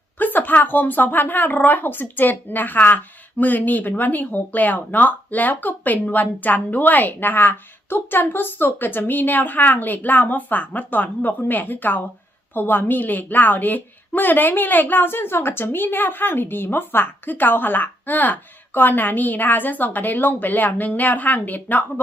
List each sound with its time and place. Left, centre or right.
0.2 s speech: left